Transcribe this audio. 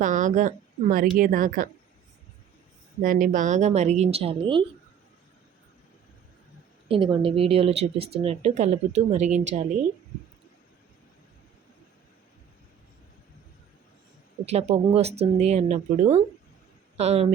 బాగా మరిగేదాకా దాన్ని బాగా మరిగించాలి. ఇదిగోండి, వీడియోలో చూపిస్తున్నట్టు కలుపుతూ మరిగించాలి. ఇట్లా పొంగు వస్తుంది అన్నప్పుడు.